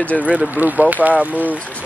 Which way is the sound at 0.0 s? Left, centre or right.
Left.